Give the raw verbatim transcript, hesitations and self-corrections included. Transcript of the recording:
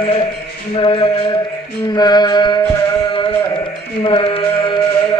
Me, me, me.